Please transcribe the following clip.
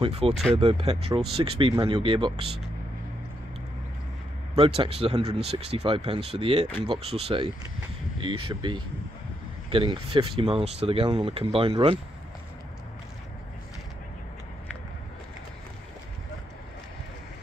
1.4 turbo petrol, 6-speed manual gearbox. Road tax is £165 for the year, and Vauxhall say you should be getting 50 miles to the gallon on a combined run.